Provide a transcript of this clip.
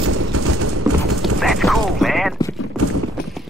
That's cool, man.